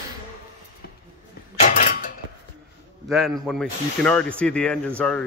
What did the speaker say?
Then you can already see the engine's already